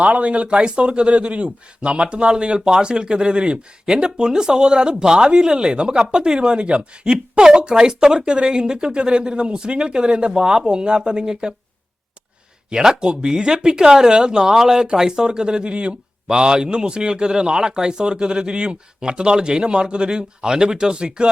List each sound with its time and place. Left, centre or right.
0.0 s speech: right; by 11.5 s centre
12.7 s speech: centre